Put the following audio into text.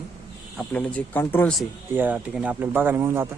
आपल्याला जे कंट्रोल्स आहे ते या ठिकाणी आपल्याला बघायला मिळून जातं.